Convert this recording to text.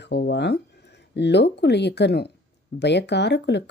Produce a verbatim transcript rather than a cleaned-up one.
యెహోవా, లోకులు ఇకను భయకారకులు.